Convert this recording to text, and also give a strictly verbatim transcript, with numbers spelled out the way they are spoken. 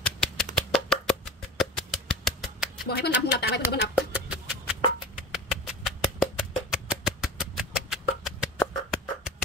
บอกให้เพิ่นหลับหูหลับตาไว้เพิ่นก็บ่หลับ